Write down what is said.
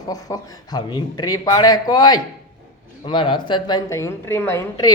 હા, એન્ટ્રી પાડે કોઈ. અમારા હર્ષદભાઈ તો એન્ટ્રીમાં એન્ટ્રી.